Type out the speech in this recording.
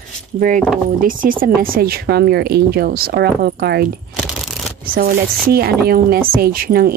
Virgo, this is a message from your angels, oracle card. So, let's see ano yung message ng